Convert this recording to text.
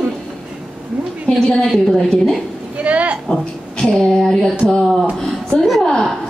返事がないということはいけるね。いける。オッケー、ありがとう。それでは。